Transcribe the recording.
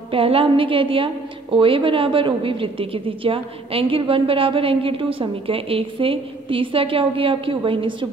पहला हमने कह दिया OA बराबर OB वृत्त की त्रिज्या, एंगल 1 बराबर एंगल 2 समीकरण 1 से। तीसरा क्या हो गया आपकी उभयनिष्ठ।